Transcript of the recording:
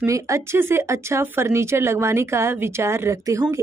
में अच्छे से अच्छा फर्नीचर लगवाने का विचार रखते होंगे।